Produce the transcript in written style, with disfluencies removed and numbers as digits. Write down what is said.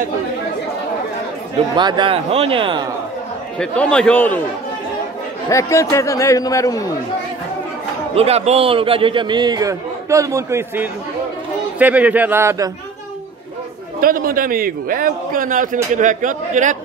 Do Bar da Rônia, Setor Monjolo, Recanto Sertanejo número 1. Lugar bom, lugar de gente amiga, todo mundo conhecido, cerveja gelada, todo mundo amigo. É o canal Sinuquinha do Recanto, direto.